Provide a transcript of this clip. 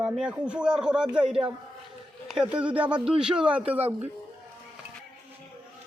আমি এক উপকার করার যাইরাম, খেতে যদি আমার 200 যাইতে যাবি।